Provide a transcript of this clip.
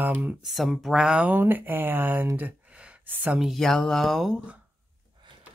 Some brown and some yellow.